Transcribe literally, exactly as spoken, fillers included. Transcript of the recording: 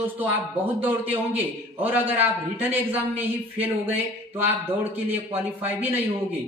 दोस्तों आप बहुत दौड़ते होंगे और अगर आप रिटन एग्जाम में ही फेल हो गए तो आप दौड़ के लिए क्वालिफाई भी नहीं होंगे।